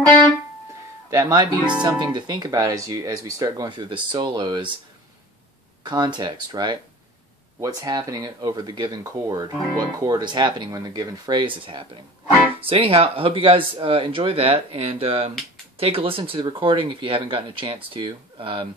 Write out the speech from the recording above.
That might be something to think about as we start going through the solo, is context, right? What's happening over the given chord, what chord is happening when the given phrase is happening. So anyhow, I hope you guys enjoy that, and take a listen to the recording if you haven't gotten a chance to.